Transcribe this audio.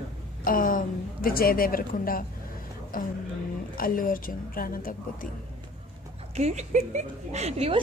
Vijay Deverakonda, Allu Arjun, Rana Daggubati. Okay. Did you watch